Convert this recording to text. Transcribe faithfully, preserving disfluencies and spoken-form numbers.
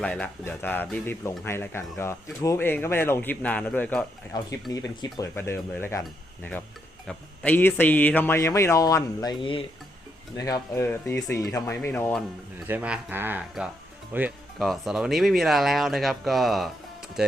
อะไรละเดี๋ยวจะรีบๆลงให้แล้วกันก็ YouTube เองก็ไม่ได้ลงคลิปนานแล้วด้วยก็เอาคลิปนี้เป็นคลิปเปิดประเดิมเลยแล้วกันนะครับกับตีสี่ทำไมยังไม่นอนอะไรอย่างนี้ นะครับเออตีสี่ทำไมไม่นอนใช่ไหมอ่าก็โอเคก็สำหรับวันนี้ไม่มีอะไรแล้วนะครับก็เจอ